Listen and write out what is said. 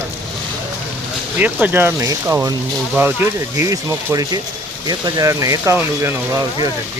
1051 ભાવ થયો છે. જીવીસ મગફળી છે. 1051 રૂપિયાનો ભાવ થયો છે.